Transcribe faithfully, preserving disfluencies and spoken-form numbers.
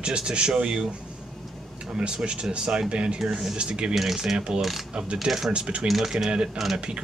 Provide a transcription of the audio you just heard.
Just to show you, I'm gonna switch to the sideband here, and just to give you an example of, of the difference between looking at it on a peak.